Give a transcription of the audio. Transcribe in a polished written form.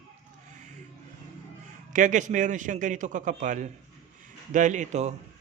Kaya guys, meron siyang ganito kakapal dahil ito.